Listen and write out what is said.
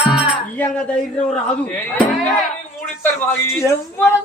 ఇయ్యంగా ధైర్యం రాదు. మూడు ఇస్తారు మాకు. ఎవ్వరు.